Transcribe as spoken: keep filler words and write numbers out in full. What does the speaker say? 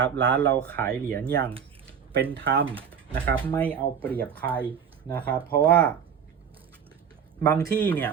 ร้านเราขายเหรียญอย่างเป็นธรรมนะครับ ไม่เอาเปรียบใครนะครับ เพราะว่า บางที่เนี่ย